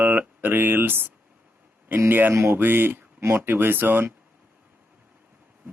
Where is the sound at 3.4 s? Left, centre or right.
Right.